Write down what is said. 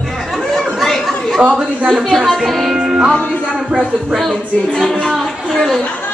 Albany's not impressed. Albany's not impressed with pregnancy. No, not at all, clearly.